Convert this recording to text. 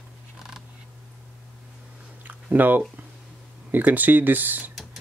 Now you can see this.